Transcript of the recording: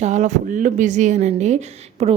చాలా full busy అనండి. ఇప్పుడు.